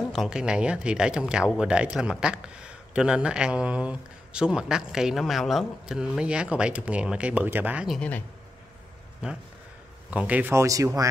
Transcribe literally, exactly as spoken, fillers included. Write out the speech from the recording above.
Còn cây này á, thì để trong chậu rồi để lên mặt đất, cho nên nó ăn xuống mặt đất cây nó mau lớn, cho nên mấy giá có bảy mươi ngàn mà cây bự chà bá như thế này. Đó. Còn cây phôi siêu hoa.